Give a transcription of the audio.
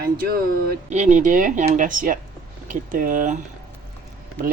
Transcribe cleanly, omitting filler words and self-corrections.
Lanjut. Ini dia yang dah siap kita.